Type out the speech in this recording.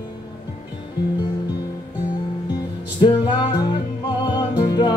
Still I'm on the